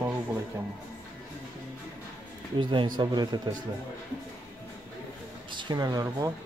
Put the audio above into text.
Rubl ekan bu. O'zlaring собрать etasizlar. Kichkinalari bor.